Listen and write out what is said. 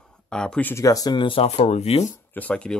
I appreciate you guys sending this out for review, just like you did.